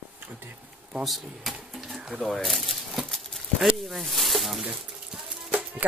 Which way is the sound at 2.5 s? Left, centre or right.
Centre.